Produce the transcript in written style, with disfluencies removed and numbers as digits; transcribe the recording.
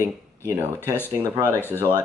You know, testing the products is a lot